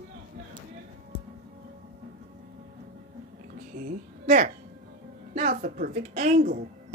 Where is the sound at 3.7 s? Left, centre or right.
Right.